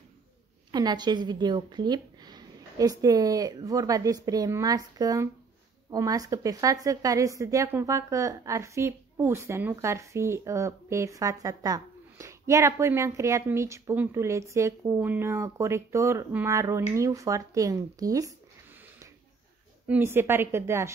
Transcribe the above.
În acest videoclip este vorba despre mască, o mască pe față care să dea cumva că ar fi pusă, nu că ar fi pe fața ta. Iar apoi mi-am creat mici punctulețe cu un corector maroniu foarte închis. Mi se pare că dă așa.